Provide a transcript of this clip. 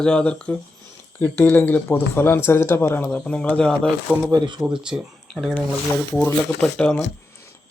ജാതകർക്ക് കിട്ടിയില്ലെങ്കിൽ പൊതുഫലം അനുസരിച്ചിട്ടാണ് പറയണത്. അപ്പോൾ നിങ്ങളെ ജാതകമൊക്കെ ഒന്ന് പരിശോധിച്ച്, അല്ലെങ്കിൽ നിങ്ങൾക്ക് ഏത് കൂറിലൊക്കെ പെട്ടെന്ന്.